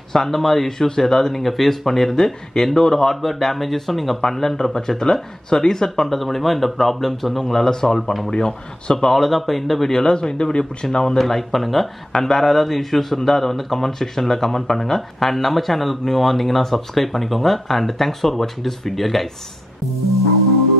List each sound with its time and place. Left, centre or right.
0.1 s speech: centre
6.0 s speech: centre
7.4 s speech: centre
8.3 s speech: left
9.1 s speech: centre
10.0 s speech: left
11.1 s speech: centre
12.1 s speech: centre